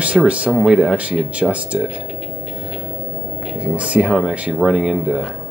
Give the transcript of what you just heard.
Wish there was some way to actually adjust it. You can see how I'm actually running into.